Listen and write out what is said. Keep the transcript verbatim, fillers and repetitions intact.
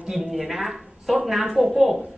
กินเห็นไหมฮะซดน้ำโกโก้